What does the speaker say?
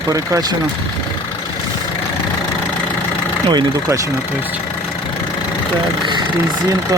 Перекачана. Ой, не докачана, то есть. Так, резинка.